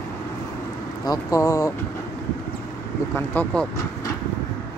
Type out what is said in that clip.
Toko, bukan toko.